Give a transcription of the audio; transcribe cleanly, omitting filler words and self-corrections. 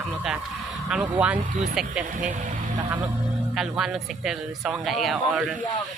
हम लोग 1 2 सेक्टर है, तो हम लोग कल 1 सेक्टर सॉन्ग गाएगा और।